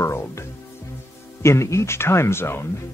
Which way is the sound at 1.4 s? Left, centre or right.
Left.